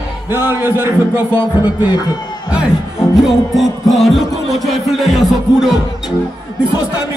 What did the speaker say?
Me always ready to perform for my people. Hey, yo, Popcaan, look how much rifle they are so put up. The first time.